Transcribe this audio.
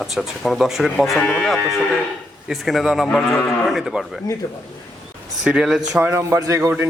আচ্ছা আচ্ছা, কোনো দর্শকের পছন্দ হলে আপনার সাথে স্ক্রিনে দেওয়া নাম্বার যোগাযোগ করে নিতে পারবে। নিতে পারবে। সিরিয়ালের 6 নম্বর যে গরুটি।